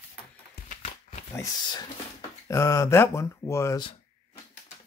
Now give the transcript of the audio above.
Nice. That one was